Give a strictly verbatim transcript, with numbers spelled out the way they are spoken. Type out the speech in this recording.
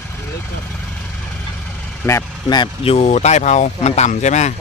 แหนบแหนบอยู่ใต้เพลามันต่ำใช่ไหม?